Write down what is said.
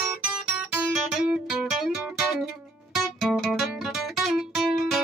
(no speech)